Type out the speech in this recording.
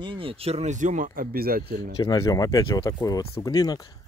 Чернозема обязательно. Чернозем. Опять же, вот такой вот суглинок.